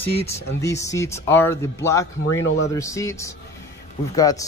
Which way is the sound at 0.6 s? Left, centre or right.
Centre.